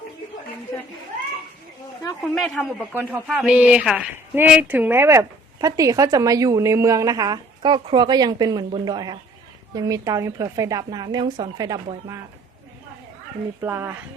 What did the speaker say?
ไม่ใช่ น่าคุณแม่ทำอุปกรณ์ทอผ้าไว้ นี่ค่ะ นี่ถึงแม้แบบพระติเขาจะมาอยู่ในเมืองนะคะ ก็ครัวก็ยังเป็นเหมือนบนดอยค่ะ ยังมีเตายังเผื่อไฟดับนะคะแม่ฮ่องสอนไฟดับบ่อยมาก ยังมีปลา